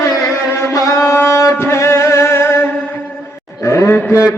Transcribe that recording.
মাঠে এক।